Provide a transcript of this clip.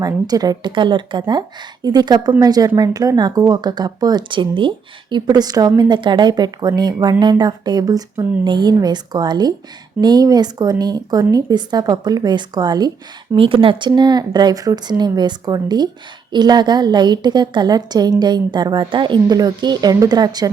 మంచి red colour కదా. ఇది కప్పు మెజర్మెంట్లో నాకు ఒక కప్పు వచ్చింది. ఇప్పుడు స్టవ్ మీద కడాయి పెట్టుకొని 1.5 టేబుల్ స్పూన్ నెయ్యిని వేసుకోవాలి. నెయ్యి వేసుకొని కొన్ని పిస్తా పప్పులు వేసుకోవాలి. మీకు నచ్చిన డ్రై ఫ్రూట్స్ని వేసుకోండి. ఇలాగా లైట్గా కలర్ చేంజ్ అయిన తర్వాత ఇందులోకి ఎండు ద్రాక్ష.